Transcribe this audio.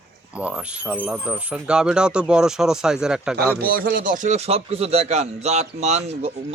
মাশাআল্লাহ দর্শক, গাভীটাও তো বড় সড়ো সাইজের একটা গাভী। বয়স হলো দর্শকের সবকিছু দেখান, জাত মান।